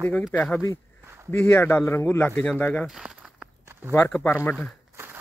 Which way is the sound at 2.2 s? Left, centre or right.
Left.